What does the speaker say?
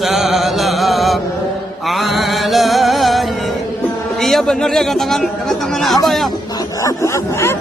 Salam alaihi. Iya bener ya, gantangan apa ya?